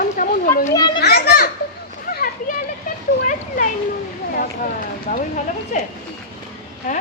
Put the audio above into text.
কেমন হলো? Happy আলেতে 12 line. বাবুই ভালো বলছে। হ্যাঁ।